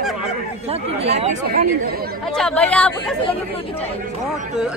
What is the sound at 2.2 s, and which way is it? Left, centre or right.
Speech, centre.